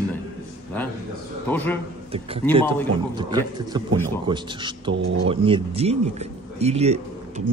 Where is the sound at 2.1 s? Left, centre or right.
Centre.